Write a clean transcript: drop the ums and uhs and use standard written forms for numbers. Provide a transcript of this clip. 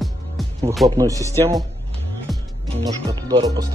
Выхлопную систему. Немножко от удара.